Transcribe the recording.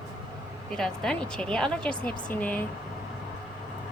Birazdan içeriye alacağız hepsini.